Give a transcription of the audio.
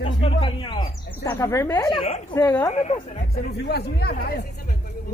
Tá com a vermelha? Cerâmico? É que você não viu o azul e a raia.